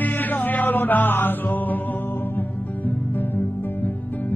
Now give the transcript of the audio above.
Lo naso.